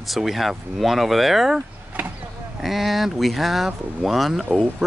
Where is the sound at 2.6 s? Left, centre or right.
Centre.